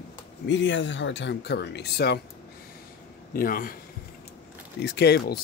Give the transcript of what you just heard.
Media has a hard time covering me. So, you know, these cables.